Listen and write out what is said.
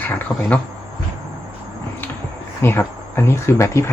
ขาดเข้าไปเนาะ นี่ครับ อันนี้คือแบตที่